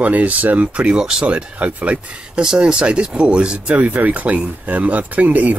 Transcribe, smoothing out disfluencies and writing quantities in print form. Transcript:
One is pretty rock solid, hopefully. And so I can say, this board is very, very clean. I've cleaned it even.